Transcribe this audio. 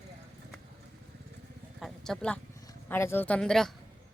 चपला 14:15.